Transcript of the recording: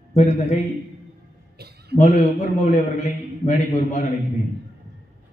பெருந்தகை மௌலவி Umar மௌலவி அவர்களை மேடைக்கு வருமாறு அழைக்கிறேன்.